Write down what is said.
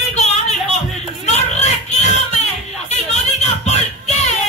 Digo algo, no reclame y no diga por qué.